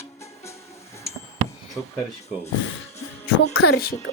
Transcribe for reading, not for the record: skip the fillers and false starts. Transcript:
Çok karışık oldu. Çok karışık.